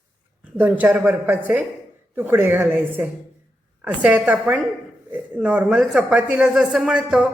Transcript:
2-4 बर्फाचे तुकडे घालायचे. असे आहेत आपण नॉर्मल चपातीला जसं मळतो.